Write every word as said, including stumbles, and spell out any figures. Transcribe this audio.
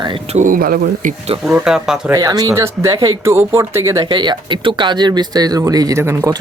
একটু ভালো করে একটু পুরোটা পাথরের কাজ এই আমি করা। জাস্ট দেখাই, একটু ওপর থেকে দেখাই, একটু কাজের বিস্তারিত বলি। এই যে দেখেন কত।